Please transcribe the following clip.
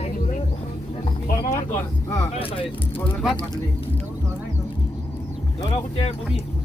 ถอยมาวัดก่อนค่อยใส่ คนละวัด เดี๋ยวเรากุญแจผมมี